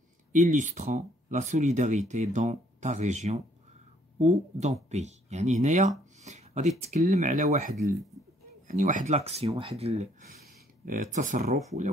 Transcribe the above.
Illustrant la solidarité dans ta région ou dans pays. يعني هنايا غادي تتكلم على واحد l'action، واحد التصرف ولا.